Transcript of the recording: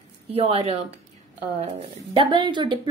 Your double जो